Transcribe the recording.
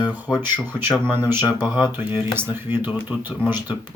Хочу, хоча в мене вже багато є різних відео, тут можете.